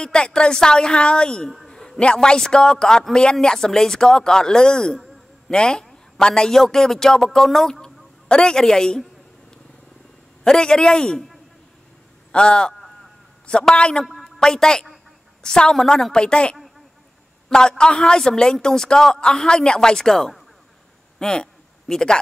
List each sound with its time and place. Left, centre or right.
0.0 s a woman's voice: centre
1.7 s a sound: centre
2.1 s a woman's voice: centre
10.4 s a woman's voice: centre
12.3 s a woman's voice: centre
21.2 s a sound: centre